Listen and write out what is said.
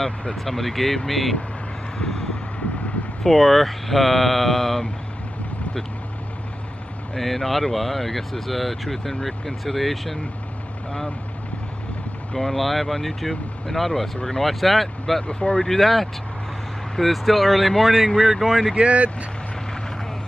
That somebody gave me for in Ottawa. I guess there's a Truth and Reconciliation going live on YouTube in Ottawa. So we're gonna watch that. But before we do that, because it's still early morning, we're going to get